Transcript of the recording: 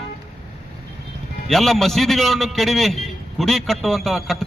ಎಲ್ಲ ಮಸೀದಿಗಳನ್ನು ಕೆಡವಿ ಗುಡಿ ಕಟ್ಟುವಂತ.